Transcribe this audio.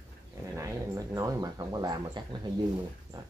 Cái này nãy nó nói mà không có làm mà cắt nó hơi dư mà. Đó.